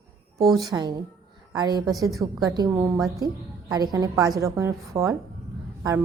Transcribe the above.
পৌঁছায়নি। আর এ পাশে ধূপকাঠি, মোমবাতি, আর এখানে 5 রকমের ফল আর।